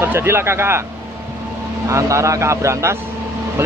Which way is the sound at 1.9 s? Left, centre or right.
Right.